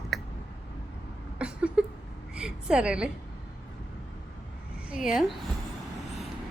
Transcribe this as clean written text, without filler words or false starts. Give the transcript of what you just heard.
సరేలే. అయ్యా.